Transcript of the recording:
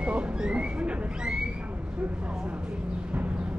Coffee.